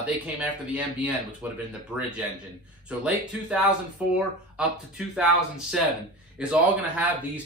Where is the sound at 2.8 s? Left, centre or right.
Centre.